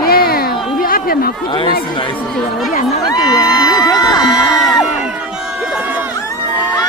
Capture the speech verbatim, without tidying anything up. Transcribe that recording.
예, 우리 앞에 막히지 알겠습니다, 알겠습니다. 우리 안 나갈게요. 우리 절대 안 나가요.